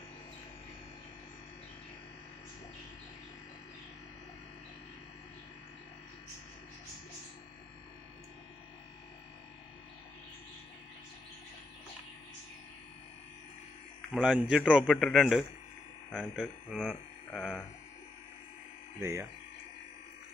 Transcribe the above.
നമ്മൾ 5 ഡ്രോപ്പ് ഇട്ടിട്ടുണ്ട്. എന്നിട്ട് ഒന്ന് ഇത് ചെയ്യാം.